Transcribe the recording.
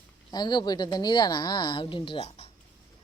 எங்கே போயிட்டு வந்த, நீதானா அப்படின்றா.